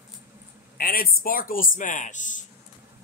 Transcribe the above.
And it's Sparkle Smash!